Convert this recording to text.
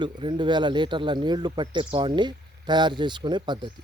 2000 లీటర్ల నీళ్లు పట్టే పాండ్ని తయారు చేసుకునే పద్ధతి.